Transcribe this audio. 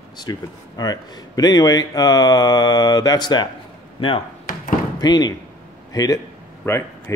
Stupid. All right. But anyway, that's that. Now, painting. Hate it, right?